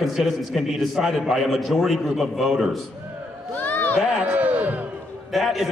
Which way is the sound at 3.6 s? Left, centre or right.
Left.